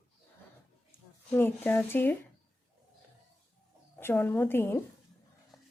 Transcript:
নেতাজির জন্মদিন।